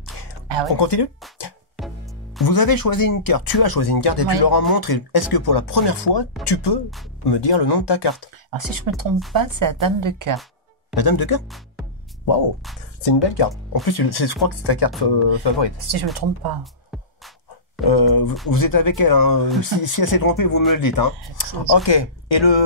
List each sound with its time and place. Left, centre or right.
0.7 s speech: left
1.8 s music: centre
2.4 s speech: left
8.5 s a woman's voice: right
11.0 s speech: left
11.4 s speech: centre
13.0 s speech: left
15.9 s speech: right
17.8 s speech: left